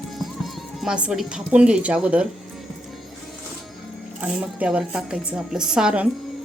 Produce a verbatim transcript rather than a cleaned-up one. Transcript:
मासवडी थापून घ्यायची अगोदर आणि मग त्यावर टाकायचं आपलं सारण.